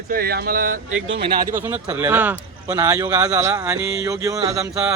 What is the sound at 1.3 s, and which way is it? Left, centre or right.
A man's voice, centre.